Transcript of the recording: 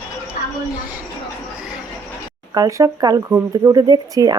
কাল সকাল ঘুম থেকে উঠে দেখছি।